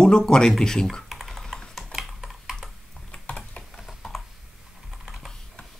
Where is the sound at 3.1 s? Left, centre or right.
Left.